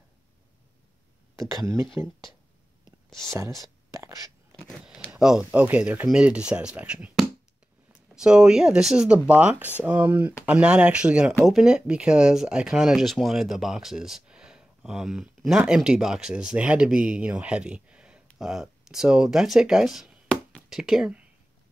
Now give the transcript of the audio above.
The commitment, satisfaction. Oh, okay, they're committed to satisfaction. So, yeah, this is the box. I'm not actually going to open it because I kind of just wanted the boxes. Not empty boxes. They had to be, heavy. So that's it, guys. Take care.